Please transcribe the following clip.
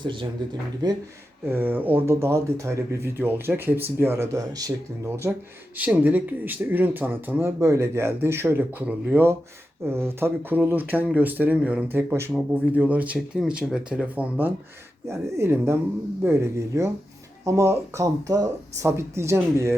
Göstereceğim dediğim gibi. Orada daha detaylı bir video olacak. Hepsi bir arada şeklinde olacak. Şimdilik işte ürün tanıtımı böyle geldi. Şöyle kuruluyor. Tabii kurulurken gösteremiyorum. Tek başıma bu videoları çektiğim için ve telefondan, yani elimden böyle geliyor. Ama kampta sabitleyeceğim bir yere.